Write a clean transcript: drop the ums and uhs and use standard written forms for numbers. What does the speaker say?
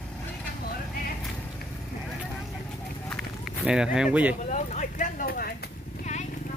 Đây là thấy không quý vị?